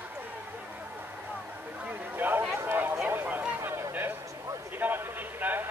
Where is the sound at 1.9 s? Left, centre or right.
Right.